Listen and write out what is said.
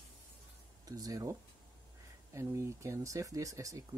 to 0, and we can save this as